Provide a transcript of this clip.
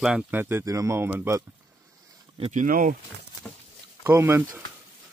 Plant net it in a moment, but if you know, comment.